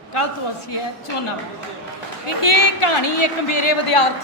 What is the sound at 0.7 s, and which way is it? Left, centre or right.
A woman's voice, left.